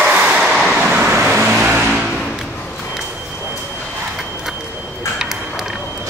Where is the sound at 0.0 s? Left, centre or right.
Centre.